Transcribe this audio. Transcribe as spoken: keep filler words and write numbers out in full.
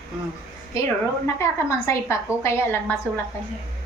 Mm. Pero nakakamansay pa ko, kaya lang masula kayo.